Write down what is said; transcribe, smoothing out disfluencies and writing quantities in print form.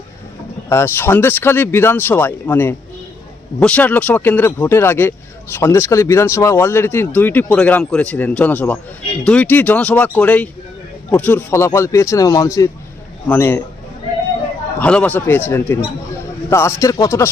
সন্দেশখালী বিধানসভায়, মানে বসিরহাট লোকসভা কেন্দ্রে ভোটের আগে সন্দেশখালী বিধানসভায় অলরেডি তিনি দুইটি প্রোগ্রাম করেছিলেন, জনসভা। দুইটি জনসভা করেই প্রচুর ফলাফল পেয়েছেন এবং মানুষের মানে ভালোবাসা পেয়েছিলেন তিনি। তা আজকের কতটা